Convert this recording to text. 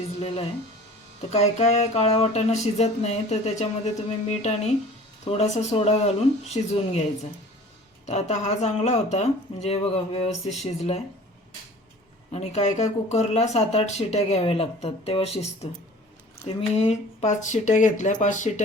शिजलेला आहे. तर काय काय काळा वाटाणा शिजत नाही, तर त्याच्यामध्ये तुम्ही मीठ आणि थोडासा सोडा घालून शिजवून घ्यायचा. तर आता हा चांगला होता, म्हणजे बघा व्यवस्थित शिजला आहे. आणि काय काय कुकरला 7-8 शिट्या घ्याव्या लागतात तेव्हा शिजतो. ते मी 5 शिट्या घेतल्या, 5 शिट्या.